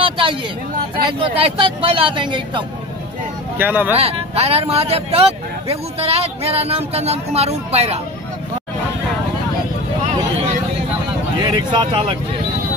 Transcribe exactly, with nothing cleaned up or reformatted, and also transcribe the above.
चाहिए, नहीं तो ऐसा फैला देंगे चौक। क्या नाम है? हर हर महादेव चौक, बेगूसराय। मेरा नाम चंदन कुमार उर्फ पैरा। ये रिक्शा चालक थे।